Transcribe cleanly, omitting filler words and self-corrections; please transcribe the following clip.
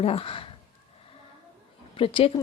ప్రత్యేక.